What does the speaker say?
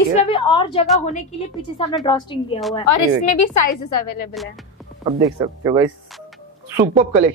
इसमें भी और जगह होने के लिए पीछे से हमने ड्रॉस्ट्रिंग दिया हुआ है। और इसमें भी साइजेस अवेलेबल है, अब देख सकते हो guys, super collection.